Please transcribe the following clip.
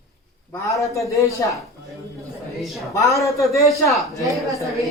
ಭಾರತ ದೇಶ, ಭಾರತ ದೇಶ.